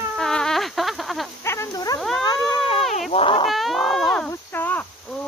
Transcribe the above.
다른 노란 와, 예쁘다. 와, 와, 멋있다.